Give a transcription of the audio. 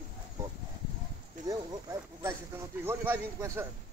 Entendeu? Vai sentando no tijolo e vai vindo com essa.